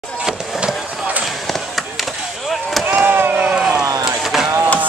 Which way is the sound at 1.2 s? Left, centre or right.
Centre.